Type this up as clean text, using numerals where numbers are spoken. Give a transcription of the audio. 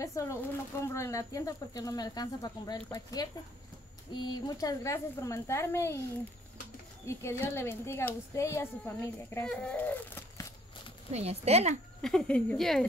Solo uno compro en la tienda porque no me alcanza para comprar el paquete. Y muchas gracias por mandarme y que Dios le bendiga a usted y a su familia. Gracias. Doña Estela. Yeah.